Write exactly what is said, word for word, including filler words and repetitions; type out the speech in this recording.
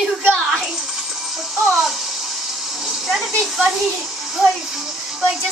You guys. Um, trying to be funny, like, like just.